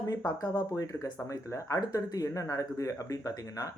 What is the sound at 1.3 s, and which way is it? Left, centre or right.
Speech, left.